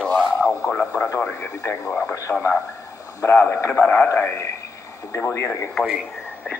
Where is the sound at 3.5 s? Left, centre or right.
Left.